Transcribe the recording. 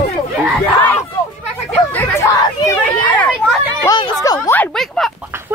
They're right here. Well, let's go. One, wait, what?